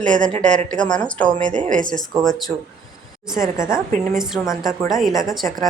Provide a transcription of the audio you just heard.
లేదంటే డైరెక్ట్గా మనం స్టవ్ మీదే వేసేసుకోవచ్చు. చూసారు కదా, పిండి మిశ్రమం అంతా కూడా ఇలాగ చక్రాలు.